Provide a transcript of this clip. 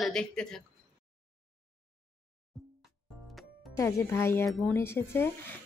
দেখতে থাকো। আজ ভাই আর বোন এসেছে।